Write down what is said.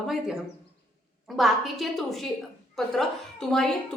माहिती आहे. बाकीचे तुळशी पत्र तुम्ही.